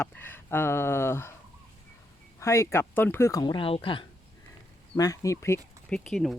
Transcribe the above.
กับต้นพืชของเราค่ะ มานี่พริกขี้หนู